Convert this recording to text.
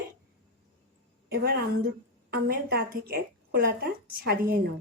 এবার আমের গা থেকে খোলাটা ছাড়িয়ে নেব।